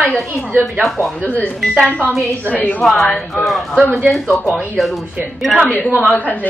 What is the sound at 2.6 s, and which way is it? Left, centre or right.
Speech, left.